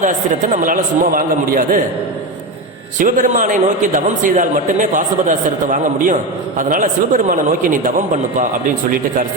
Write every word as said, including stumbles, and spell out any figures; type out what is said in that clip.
பாசுபதாஸ்திரத்தை நம்மளால சும்மா வாங்க முடியாது. சிவபெருமானை நோக்கி தவம் செய்தால் மட்டுமே பாசுபதாஸ்திரத்தை வாங்க முடியும். அதனால சிவபெருமானை நோக்கி நீ தவம் பண்ணுப்பா அப்படின்னு சொல்லிட்டு.